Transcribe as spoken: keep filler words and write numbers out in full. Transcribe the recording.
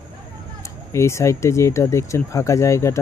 এই সাইডটা যে এটা দেখছেন ফাঁকা জায়গাটা।